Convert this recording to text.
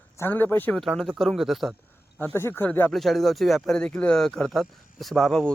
चांगले पैसे मित्रांनो ते करून घेत असतात. आणि तशी खरेदी आपले चाळीसगावचे व्यापारी देखील करतात, जसं बाबा भाऊ.